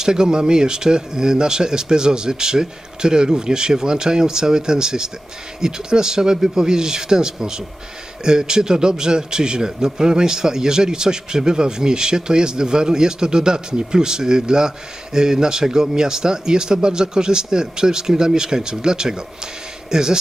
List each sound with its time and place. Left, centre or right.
0.0 s a man's voice: right